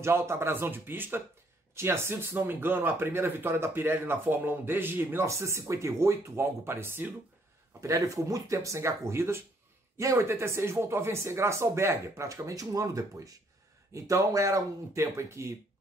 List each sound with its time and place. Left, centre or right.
0.0 s speech: right
5.2 s speech: right
7.8 s speech: right